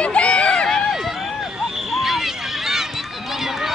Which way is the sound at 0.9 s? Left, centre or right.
Centre.